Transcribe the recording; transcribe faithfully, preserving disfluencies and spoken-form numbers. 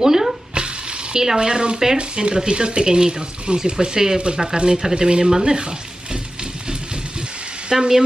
Una, y la voy a romper en trocitos pequeñitos, como si fuese pues la carne esta que te viene en bandeja. También